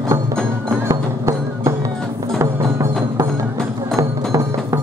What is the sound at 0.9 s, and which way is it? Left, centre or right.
Music, right.